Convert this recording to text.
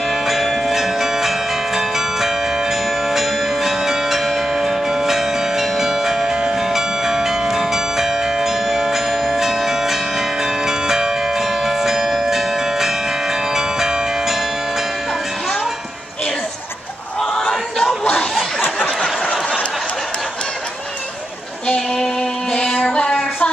Because help is on the way. There were